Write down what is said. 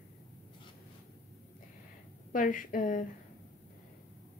पर।